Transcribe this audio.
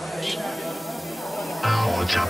A otra.